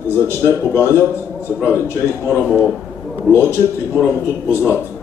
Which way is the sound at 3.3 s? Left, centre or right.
Left.